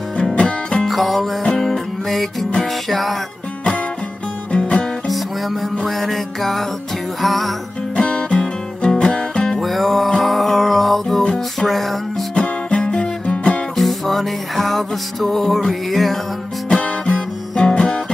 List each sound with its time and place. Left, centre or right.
0.4 s music: left
0.8 s music: centre
4.5 s music: left
5.0 s music: centre
7.9 s music: left
9.6 s music: centre
12.4 s music: left
13.7 s music: centre
16.7 s music: centre
17.6 s guitar: centre